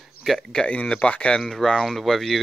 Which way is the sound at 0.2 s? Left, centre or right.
Centre.